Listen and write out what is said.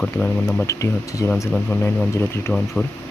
করতে পারেন। আমার নাম্বারটি হচ্ছে 01749103214।